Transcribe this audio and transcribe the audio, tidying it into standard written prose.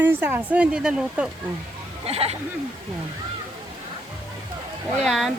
Sa aso, hindi naluto. Oh. Yan. Ayan.